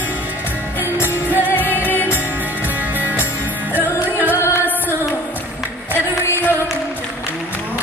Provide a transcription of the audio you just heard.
And you played it. Throw your soul every open door.